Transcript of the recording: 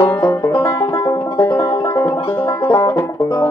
(no speech)